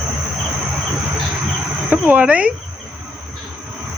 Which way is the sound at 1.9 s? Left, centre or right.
Right.